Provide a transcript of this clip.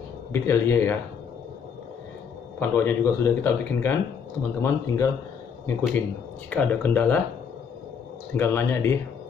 bit.ly ya. Panduannya juga sudah kita bikinkan, teman-teman tinggal ngikutin. Jika ada kendala, tinggal nanya di